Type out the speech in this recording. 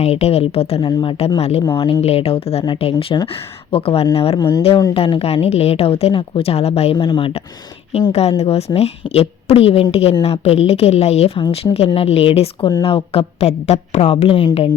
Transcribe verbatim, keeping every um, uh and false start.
నైటే వెళ్ళిపోతాను అనమాట. మళ్ళీ మార్నింగ్ లేట్ అవుతుంది అన్న టెన్షన్. ఒక వన్ అవర్ ముందే ఉంటాను, కానీ లేట్ అవుతే నాకు చాలా భయం అనమాట. ఇంకా అందుకోసమే ఎప్పుడు ఈవెంట్కి వెళ్ళినా, పెళ్ళికి వెళ్ళినా, ఏ ఫంక్షన్కి వెళ్ళినా లేడీస్కి ఉన్న ఒక పెద్ద ప్రాబ్లం ఏంటంటే.